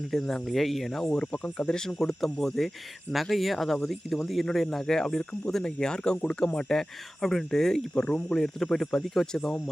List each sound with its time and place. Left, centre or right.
0.1 s speech: centre
1.1 s speech: centre